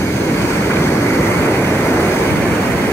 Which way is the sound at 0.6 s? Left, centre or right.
Left.